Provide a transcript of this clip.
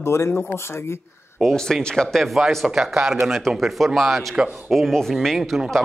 Dor, ele não consegue. Ou sente que até vai, só que a carga não é tão performática, ou o movimento não está.